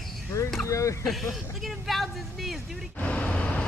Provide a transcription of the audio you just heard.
Fruit and yogurt. Look at him bounce his knees, dude.